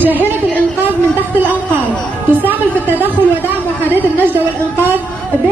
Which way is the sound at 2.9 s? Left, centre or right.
Right.